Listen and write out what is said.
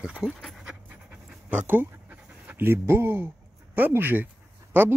Paco? Paco? Les beaux. Pas bouger. Pas bouger.